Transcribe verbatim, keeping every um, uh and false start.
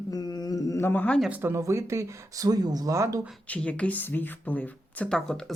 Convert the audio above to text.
Намагання встановити свою владу чи якийсь свій вплив. Це так от.